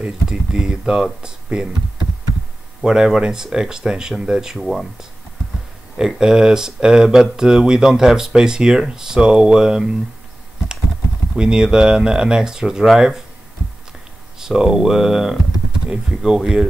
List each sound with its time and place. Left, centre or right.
0.0 s speech: centre
2.8 s speech: centre
4.6 s speech: centre
5.9 s speech: centre
11.3 s speech: centre
14.4 s speech: centre